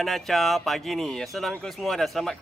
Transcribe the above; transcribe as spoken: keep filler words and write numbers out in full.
Nacha pagi ni. Assalamualaikum semua dan selamat.